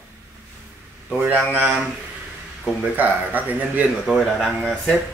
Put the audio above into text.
Tôi đang cùng với cả các cái nhân viên của tôi là đang xếp.